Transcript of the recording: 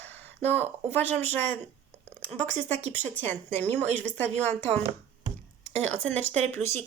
No, uważam, że box jest taki przeciętny, mimo iż wystawiłam tą ocenę 4 plusik.